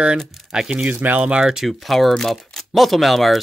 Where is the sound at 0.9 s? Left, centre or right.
Right.